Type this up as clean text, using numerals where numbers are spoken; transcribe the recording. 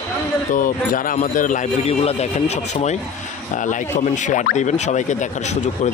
তো যারা আমাদের লাইভ ভিডিওগুলো দেখেন সবসময় like comment share দিবেন, সবাইকে দেখার সুযোগ করে।